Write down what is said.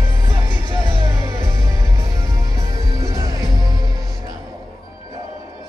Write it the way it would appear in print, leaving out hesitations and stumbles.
Fuck each other! Good night!